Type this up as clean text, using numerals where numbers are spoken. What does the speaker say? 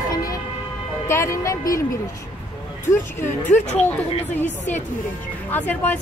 Dərindən bilmirik. Türk olduğumuzu hiss etmirik. Azərbaycan.